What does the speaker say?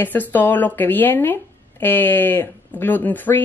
Esto es todo lo que viene. Gluten free.